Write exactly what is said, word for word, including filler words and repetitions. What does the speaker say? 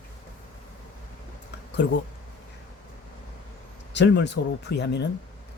그리고 젊은 소로 풀이하면은.